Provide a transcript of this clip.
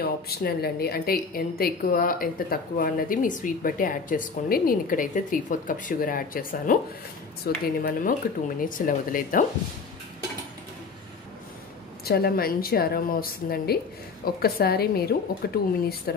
Optional అండి, అంటే ఎంత ఎక్కువ ఎంత తక్కువ అన్నది మీ స్వీట్ బట్టి యాడ్ చేసుకోండి. నేను ఇక్కడైతే 3/4 cup sugar add చేశాను. సో దీన్ని మనము ఒక 2 మినిట్స్ ఇలా వదిలేద్దాం. చాలా మంచి అరోమా వస్తుందండి. ఒక్కసారి మీరు ఒక 2 మినిట్స్.